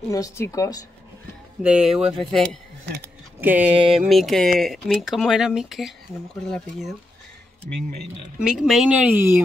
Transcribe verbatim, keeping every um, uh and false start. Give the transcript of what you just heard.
Unos chicos de U F C que Mike, Mick, ¿cómo era Mike? No me acuerdo el apellido. Mick Maynard. Mick Maynard y